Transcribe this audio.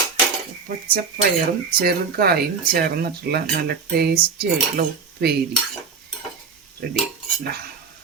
പച്ചപ്പയറും ചെറുകായും ചേർന്നിട്ടുള്ള നല്ല ടേസ്റ്റി ആയിട്ടുള്ള ഉപ്പേരി റെഡി.